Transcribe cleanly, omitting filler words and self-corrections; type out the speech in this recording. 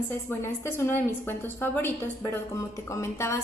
Entonces, bueno, este es uno de mis cuentos favoritos, pero como te comentaba